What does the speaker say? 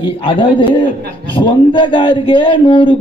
அதாவது சொந்தக்காருக்கே 100.